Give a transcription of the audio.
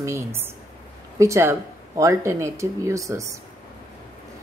Means which have alternative uses.